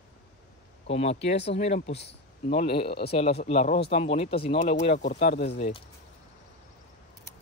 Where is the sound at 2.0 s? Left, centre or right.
Left.